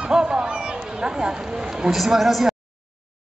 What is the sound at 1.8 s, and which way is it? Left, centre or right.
Speech, centre.